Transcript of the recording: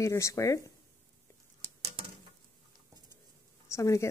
Meter squared. So I'm going to get